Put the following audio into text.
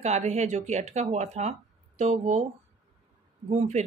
कार्य है जो कि अटका हुआ था, तो वो घूम फिर।